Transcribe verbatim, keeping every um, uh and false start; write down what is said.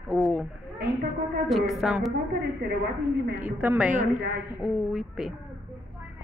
O Dicção e também o I P.